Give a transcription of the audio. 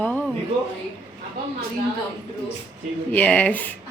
Yes.